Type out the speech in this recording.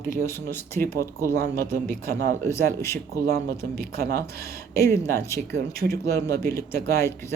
Biliyorsunuz tripod kullanmadığım bir kanal, özel ışık kullanmadığım bir kanal. Evimden çekiyorum. Çocuklarımla birlikte gayet güzel.